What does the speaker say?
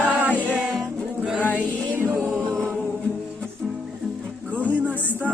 Україну. Коли настане.